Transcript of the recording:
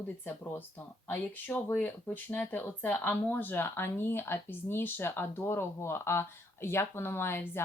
Просто. А якщо ви почнете оце "а може, а ні, а пізніше, а дорого, а як воно має взяти?"